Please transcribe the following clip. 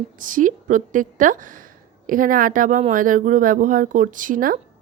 নিচ্ছি প্রত্যেকটা। এখানে আটা বা ময়দার গুঁড়ো ব্যবহার করছি না।